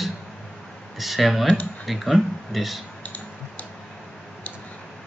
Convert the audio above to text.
The same way click on this.